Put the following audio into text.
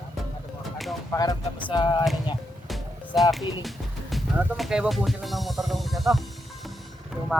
Anong pakiramdam mo sa ano niya? Sa feeling? Ano to, magkaiba po sila ng motor ng isa to. Yung